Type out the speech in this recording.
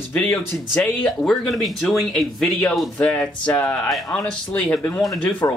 Video today, we're going to be doing a video that I honestly have been wanting to do for a